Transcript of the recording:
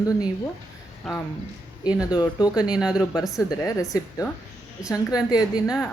ನೀವು ಏನದು ಟೋಕನ್ ಏನಾದರೂ ಬರ್ಸಿದ್ರೆ ರೆಸಿಪ್ಟು ಸಂಕ್ರಾಂತಿಯ ದಿನ.